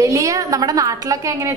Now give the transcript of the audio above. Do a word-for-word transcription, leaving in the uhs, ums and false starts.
വലിയ നമ്മുടെ നാട്ടിലൊക്കെ എങ്ങനെ.